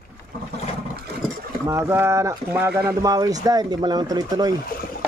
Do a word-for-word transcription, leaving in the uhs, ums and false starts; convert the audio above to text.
Umaga na, umaga na dumawi isda, hindi man lang tuloy-tuloy.